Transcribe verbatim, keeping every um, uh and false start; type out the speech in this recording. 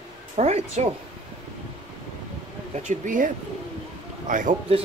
All right, so that should be it. I hope this